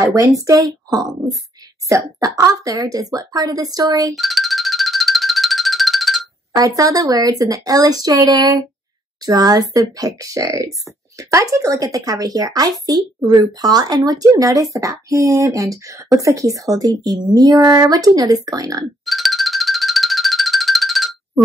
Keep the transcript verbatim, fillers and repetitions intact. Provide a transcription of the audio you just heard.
Wednesday Holmes. So the author does what part of the story? Writes all the words and the illustrator draws the pictures. If I take a look at the cover here, I see RuPaul, and what do you notice about him? And looks like he's holding a mirror. What do you notice going on?